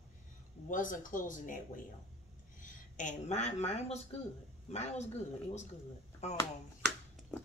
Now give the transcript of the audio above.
Wasn't closing that well. And mine was good. Mine was good. It was good.